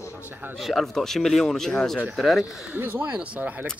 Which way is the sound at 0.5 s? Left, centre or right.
Centre.